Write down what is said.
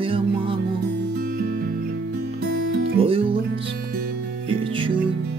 Мамо, твою ласку я чую.